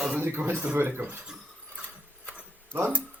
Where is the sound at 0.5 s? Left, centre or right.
Right.